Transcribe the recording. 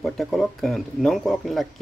Pode estar colocando. Não coloque ela aqui.